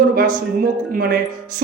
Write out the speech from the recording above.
বা সুমুখ মানে।